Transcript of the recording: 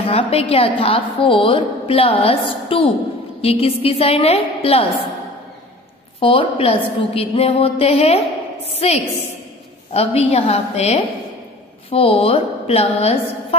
यहाँ पे क्या था? 4 + 2, ये किसकी साइन है? प्लस। 4 + 2 कितने होते हैं? 6। अभी यहाँ पे 4 + 5।